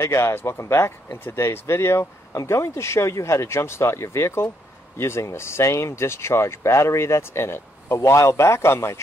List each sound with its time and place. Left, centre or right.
0.0 s speech: left